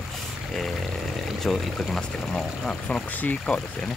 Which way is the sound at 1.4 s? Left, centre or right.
Centre.